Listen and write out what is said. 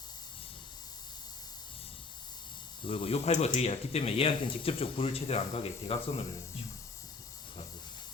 그리고 이 파이버가 되게 얇기 때문에 얘한테는 직접적으로 불을 최대한 안 가게 대각선으로 이런 식으로 가고.